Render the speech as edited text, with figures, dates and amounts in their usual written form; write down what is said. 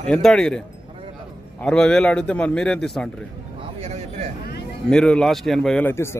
ఎంత అడిగిరి? 60,000 అడిగితే మరి మీరెంత ఇస్తా అంటారు? మీరు లాస్ట్ 80,000 అయితే ఇస్తారు.